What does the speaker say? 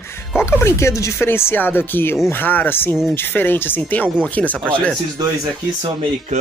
Qual que é o brinquedo diferenciado aqui? Um raro, assim, um diferente, assim? Tem algum aqui nessa prateleira? Esses dois aqui são americanos.